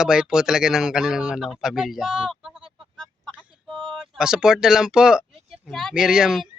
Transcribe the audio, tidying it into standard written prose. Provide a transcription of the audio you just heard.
Bait po talaga ng kanilang ano, pamilya. Pakasupport. Pa-support na lang po. YouTube channel. Miriam.